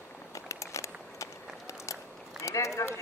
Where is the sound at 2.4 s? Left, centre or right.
Left.